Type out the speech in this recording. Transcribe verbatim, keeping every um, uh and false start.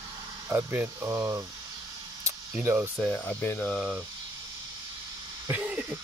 I've been, um, you know what I'm saying? I've been, uh,